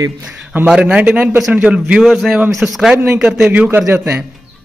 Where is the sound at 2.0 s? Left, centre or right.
Centre.